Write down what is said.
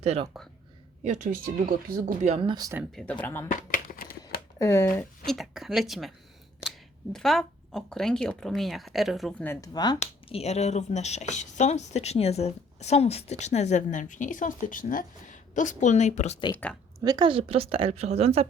Rok. I oczywiście długopis zgubiłam na wstępie. Dobra, mam. I tak, lecimy. Dwa okręgi o promieniach R równe 2 i R równe 6 są styczne zewnętrznie i są styczne do wspólnej prostej K. Wykaż, że prosta L przechodząca